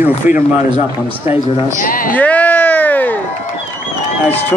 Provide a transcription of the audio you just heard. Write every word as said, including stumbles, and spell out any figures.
Freedom Riders up on stage with us. Yay! As.